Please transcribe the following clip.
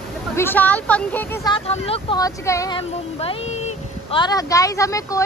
विशाल पंखे के साथ हम लोग पहुंच गए हैं मुंबई। और गाइस हमें कोई